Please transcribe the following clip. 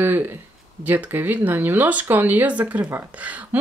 Деткой видно, немножко он ее закрывает.